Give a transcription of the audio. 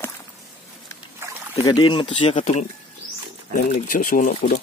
Taga diin man to siya katong nagsusuno ko do.